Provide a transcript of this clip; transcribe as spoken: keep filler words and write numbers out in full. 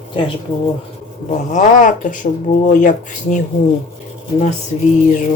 Теж було багато, щоб було як в снігу на свіжо.